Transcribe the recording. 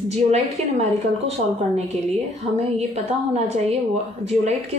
Zeolite के numerical को solve करने के लिए हमें ये पता होना चाहिए जिओलाइट के।